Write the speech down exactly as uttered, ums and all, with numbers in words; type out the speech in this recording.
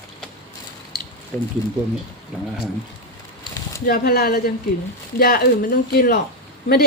ต้องกินพวกนี้หลังอาหาร ยาพาราเราจังกิน ยาอื่นไม่ต้องกินหรอก ไม่ได้